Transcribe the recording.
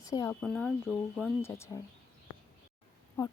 আপনার যৌবন যাচাই।